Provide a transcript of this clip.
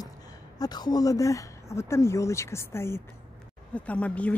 От холода. А вот там елочка стоит. Вот там объявление.